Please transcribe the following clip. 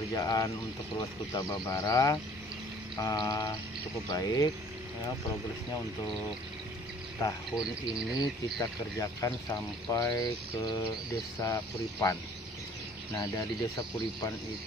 Pekerjaan untuk ruas Kuta Babara cukup baik ya, progresnya untuk tahun ini kita kerjakan sampai ke Desa Kuripan. Nah, dari Desa Kuripan